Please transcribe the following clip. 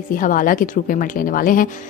किसी हवाला के थ्रू पेमेंट लेने वाले हैं।